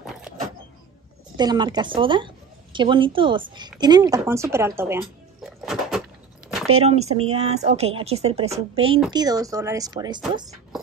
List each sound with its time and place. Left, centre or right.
1.3 s a woman's voice: centre
6.7 s a woman's voice: right